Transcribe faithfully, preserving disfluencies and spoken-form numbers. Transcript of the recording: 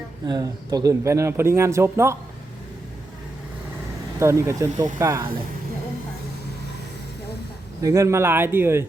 เออตัวขึ้นไปนะพอดีงานศพเนาะ ตอนนี้ก็จนโตกล้าเลย อย่าอุ้มปาก อย่าอุ้มปาก ได้เงินมาหลายที่เอ้ย